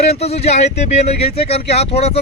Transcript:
पर्यंत जे आहे ते बेणं घ्यायचंय, कारण की हा थोडासा.